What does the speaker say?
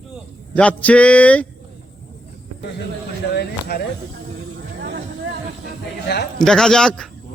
যাচ্ছে, দেখা যাক।